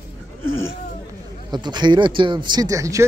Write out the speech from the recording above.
هاد الخيرات في سيدي حجاج.